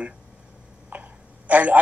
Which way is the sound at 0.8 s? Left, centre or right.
Right.